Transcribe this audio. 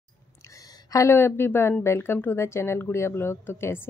Hello everyone, welcome to the channel Gudiya blog. तो कैसे